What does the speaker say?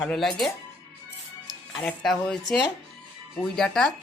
ভালো লাগে। আর একটা হয়েছে পুঁই ডাঁটা।